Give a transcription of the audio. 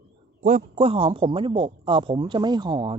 กล้วยหอมผมไม่ได้บอกผมจะไม่ห่อ